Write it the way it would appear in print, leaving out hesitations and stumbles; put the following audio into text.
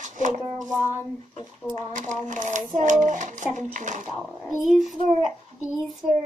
bigger one, this long one was $17. These were.